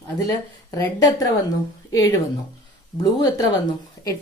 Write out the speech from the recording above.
അതിൽ റെഡ് എത്ര വന്നു? 7 വന്നു. ബ്ലൂ എത്ര വന്നു?